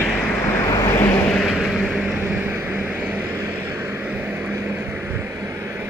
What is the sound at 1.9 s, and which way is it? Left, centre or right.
Vehicle, centre.